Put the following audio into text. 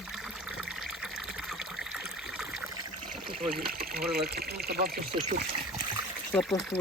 Тут вроді говорила, ну, бабця, що тут йшла просто.